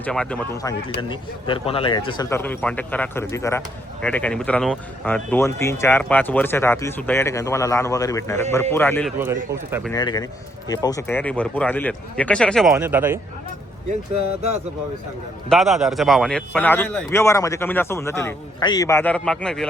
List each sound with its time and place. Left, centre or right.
0.0 s a man's voice: centre
9.1 s speech: centre
9.9 s a man's voice: centre
14.2 s speech: right
15.4 s a man's voice: centre